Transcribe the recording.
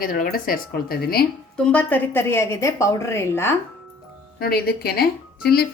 ಇದ್ರೊಳಗಡೆ ಸೇರಿಸ್ಕೊಳ್ತಾ ಇದ್ದೀನಿ. ತುಂಬ ತರಿ ತರಿಯಾಗಿದೆ, ಪೌಡ್ರ್ ಇಲ್ಲ. ನೋಡಿ, ಇದಕ್ಕೇನೆ ಚಿಲ್ಲಿ.